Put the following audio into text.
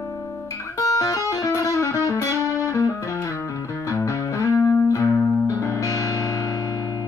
(no speech)